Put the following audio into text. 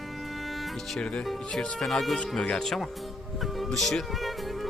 İçerisi fena gözükmüyor gerçi ama dışı.